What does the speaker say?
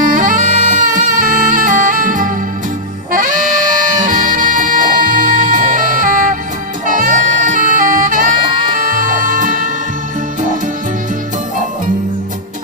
(no speech)